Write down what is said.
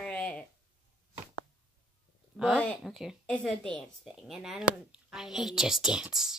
It. But okay. It's a dance thing, and I hate Just Dance.